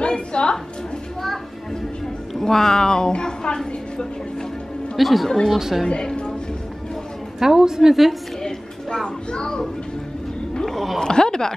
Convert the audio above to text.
Wow. This is awesome. How awesome is this? Wow. I heard about